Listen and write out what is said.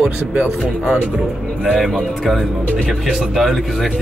Ze belt gewoon aan, broer. Nee man, dat kan niet, man. Ik heb gisteren duidelijk gezegd.